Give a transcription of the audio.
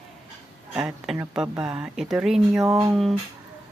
At ano pa ba? Ito rin yung